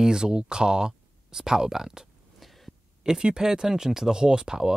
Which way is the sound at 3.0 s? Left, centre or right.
Centre.